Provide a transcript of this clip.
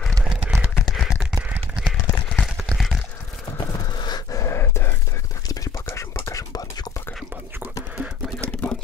Так, так, так, теперь покажем, покажем баночку, покажем баночку. Поехали, баночку.